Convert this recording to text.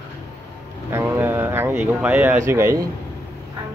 Ăn cái gì cũng phải suy nghĩ.